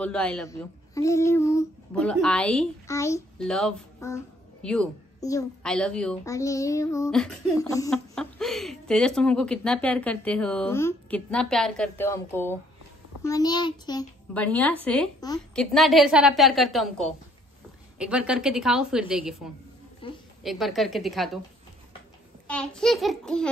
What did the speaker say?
बोल दो I love you. बोलो I love you. I love you. Tejas, तुम हमको कितना प्यार करते हो? कितना प्यार करते हो हमको? बढ़िया से। कितना ढेर सारा प्यार करते हो हमको? एक बार करके दिखाओ, फिर देगी फोन। एक बार करके दिखा दो। ऐसे करती हैं।